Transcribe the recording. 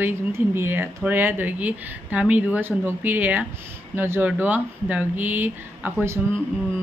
ꯑꯩ ꯁꯨꯝ ꯊꯤꯟꯕꯤꯔꯦ, ꯊꯣꯔꯛꯑꯦ꯫ ꯑꯗꯒꯤ ꯙꯥꯃꯤꯗꯨꯒ ꯁꯣꯟꯗꯣꯛꯄꯤꯔꯛꯑꯦ ꯅꯣꯖꯣꯔꯗꯣ꯫ ꯑꯗꯒꯤ ꯑꯩꯈꯣꯏ ꯁꯨꯝ।